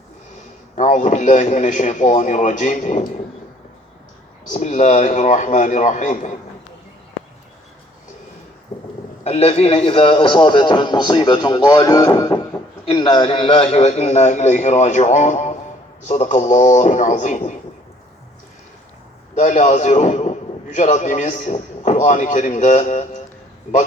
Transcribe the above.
Euzu billahi mineşşeytanirracim. Bismillahirrahmanirrahim. اَلَّذ۪ينَ اِذَا أَصَابَتْهُمْ مُصِيبَةٌ قَالُوا اِنَّا لِلّٰهِ وَاِنَّا اِلَيْهِ رَاجِعُونَ. Sadakallahul azim. Değerli Hazirun, Yüce Rabbimiz Kur'an-ı Kerim'de.